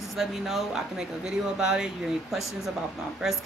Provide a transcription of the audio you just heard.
Just let me know. I can make a video about it. You have any questions about my breast